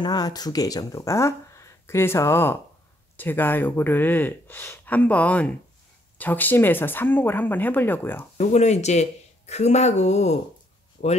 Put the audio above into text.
하나, 두 개 정도가. 그래서 제가 요거를 한번 적심해서 삽목을 한번 해보려고요. 요거는 이제 금하고 원래.